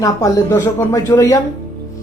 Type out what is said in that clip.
না পারলে দশকর্মায় চলে যান।